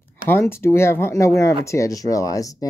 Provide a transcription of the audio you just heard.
Hunt, do we have Hunt? No, we don't have a T, I just realized.